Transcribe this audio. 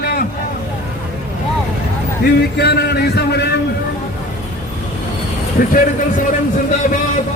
ജീവിക്കാനാണ് ഈ സമരം. ശിക്ഷയെടുക്കൽ സമരം സിന്ദാബാദ്.